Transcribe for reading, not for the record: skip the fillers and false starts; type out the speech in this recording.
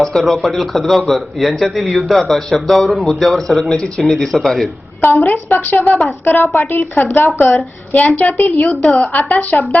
भास्करराव पाटील खतगावकर यांच्यातील युद्ध आता शब्दावरून मुद्द्यावर सरकण्याची चिन्हे दिसत आहेत. काँग्रेस पक्ष व भास्करराव पाटील खतगावकर यांच्यातील युद्ध आता शब्दा